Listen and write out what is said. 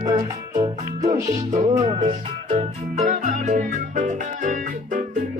Gostoso.